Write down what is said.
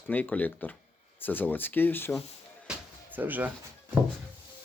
Колектор. Це заводський все. Це вже.